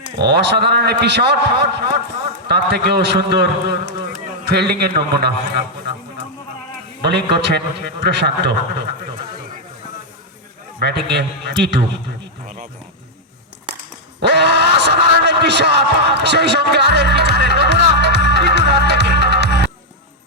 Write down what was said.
অসাধারণ একটি শট, তার থেকেও সুন্দর ফিল্ডিং এর নমুনা। বোলিং করছেন প্রশান্ত, ব্যাটিং এ টিটু। ও অসাধারণ একটি শট, সেই সঙ্গে আরেকটি চারের নমুনা টিটুর হাত থেকে।